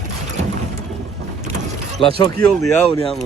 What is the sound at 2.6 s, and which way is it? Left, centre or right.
Speech, centre.